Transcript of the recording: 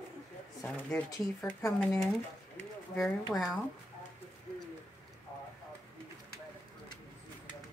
So their teeth are coming in very well.